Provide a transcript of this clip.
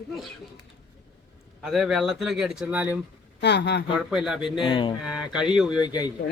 അത് വെള്ളത്തിലൊക്കെ അടിച്ചെന്നാലും കുഴപ്പമില്ല. പിന്നെ കഴുകി ഉപയോഗിക്കാം.